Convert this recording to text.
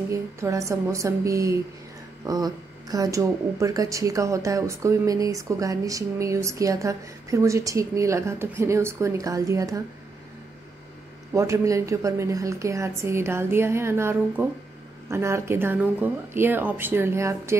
थोड़ा सा मौसम्बी का जो ऊपर का छिलका होता है उसको भी मैंने इसको गार्निशिंग में यूज़ किया था, फिर मुझे ठीक नहीं लगा तो मैंने उसको निकाल दिया था। वाटरमेलन के ऊपर मैंने हल्के हाथ से ये डाल दिया है अनारों को, अनार के दानों को। ये ऑप्शनल है, आप।